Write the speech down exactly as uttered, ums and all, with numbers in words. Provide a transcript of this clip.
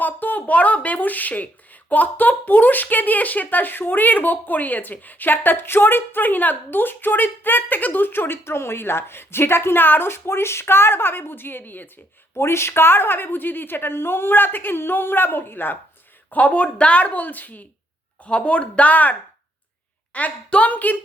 কত বড় বেবুসে, কত পুরুষকে দিয়ে সে তার শরীর ভোগ করিয়েছে। সে একটা চরিত্রহীনা, দুশ্চরিত্রের থেকে দুশ্চরিত্র মহিলা, যেটা কিনা আরও পরিষ্কারভাবে বুঝিয়ে দিয়েছে, পরিষ্কারভাবে বুঝিয়ে দিয়েছে। এটা নোংরা থেকে নোংরা মহিলা। খবরদার বলছি, খবরদার, একদম কিন্তু।